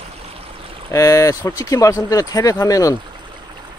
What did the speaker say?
솔직히 말씀드려 태백하면은.